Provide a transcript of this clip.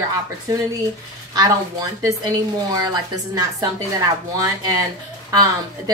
Opportunity. I don't want this anymore. Like, this is not something that I want. And